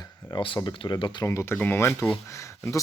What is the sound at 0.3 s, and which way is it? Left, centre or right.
Speech, left.